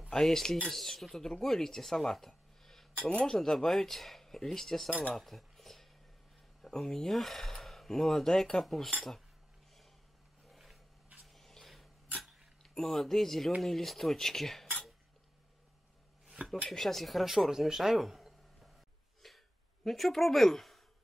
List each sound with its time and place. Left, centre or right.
0.1 s speech: centre
3.0 s speech: left
3.3 s speech: centre
5.1 s cutlery: centre
6.6 s speech: centre
8.6 s speech: centre
10.4 s roaring cats: centre
11.2 s a sound: centre
12.6 s speech: centre
16.6 s speech: centre
19.2 s a sound: centre
19.8 s speech: centre